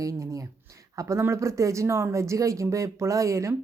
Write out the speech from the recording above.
കഴിഞ്ഞാൽ. അപ്പോൾ നമ്മൾ പ്രത്യേകിച്ച് നോൺ വെജ് കഴിക്കുമ്പോൾ എപ്പോഴായാലും.